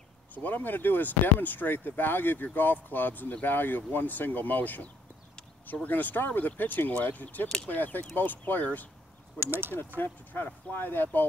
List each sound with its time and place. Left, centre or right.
0.3 s speech: left
9.4 s speech: right
9.9 s speech: left